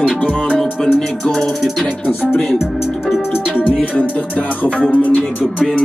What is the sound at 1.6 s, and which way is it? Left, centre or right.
Music, centre.